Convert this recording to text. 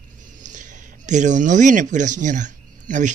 Pero no viene pues la señora, la.